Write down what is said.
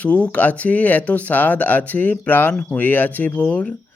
সুখ আছে, এত স্বাদ আছে, প্রাণ হয়ে আছে ভোর।